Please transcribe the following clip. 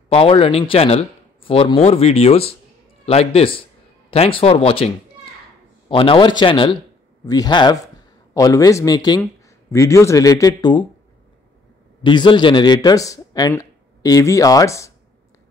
Power Learning channel for more videos like this. Thanks for watching. On our channel, we have always making videos related to diesel generators and AVRs.